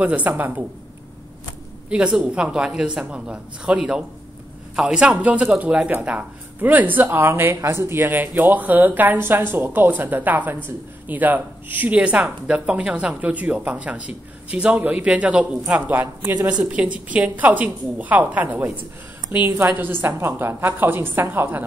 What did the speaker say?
分子上半部，一个是5 prime 端，一个是3 prime 端，是合理的哦。好，以上我们就用这个图来表达，不论你是 RNA 还是 DNA，由核苷酸所构成的大分子，你的序列上、你的方向上就具有方向性。其中有一边叫做5 prime 端，因为这边是偏靠近5号碳的位置；另一端就是3 prime 端，它靠近3号碳的。